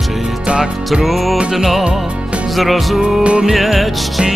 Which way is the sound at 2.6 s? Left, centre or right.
Centre.